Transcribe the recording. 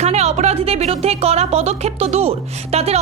এখানে অপরাধীদের বিরুদ্ধে কড়া পদক্ষেপ তো দূর, তাদের।